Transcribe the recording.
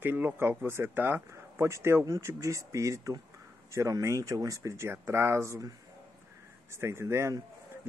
Aquele local que você tá pode ter algum tipo de espírito, geralmente algum espírito de atraso, você tá entendendo?